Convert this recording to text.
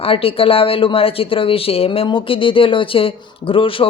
Article આવેલું મારા ચિત્રો વિશે એ મેં મૂકી દીધેલો છે. ગૃહ.